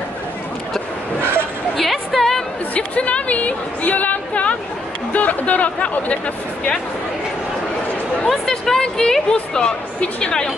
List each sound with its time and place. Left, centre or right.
1.8 s music: centre
2.7 s a sound: left
5.1 s speech: left
8.3 s a woman's voice: centre